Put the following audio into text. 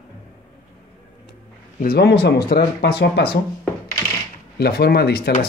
Les vamos a mostrar paso a paso la forma de instalación.